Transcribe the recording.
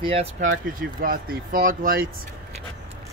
The S package, you've got the fog lights.